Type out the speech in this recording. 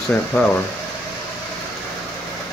Power.